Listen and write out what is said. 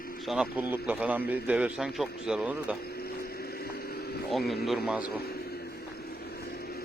Sonra pullukla falan bir devirsen çok güzel olur da. 10 gün durmaz bu.